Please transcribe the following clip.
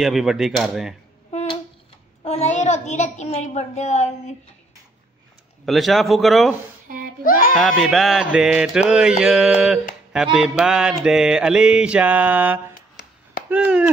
अभी बर्थडे कर रहे हैं। और ये रोती रहती मेरी बर्थडे आएगी। अलीशा फू करो। Happy birthday to you, happy birthday Alisha.